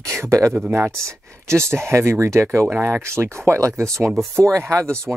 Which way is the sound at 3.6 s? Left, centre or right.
Right.